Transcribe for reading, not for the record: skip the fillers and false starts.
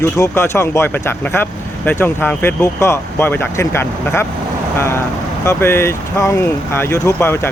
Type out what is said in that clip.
YouTube ก็ช่องบอยประจักษ์นะครับ ในช่องทาง Facebook ก็บอยประจักษ์เช่นกันนะครับ เข้าไปช่องYouTube บอยประจักษ์.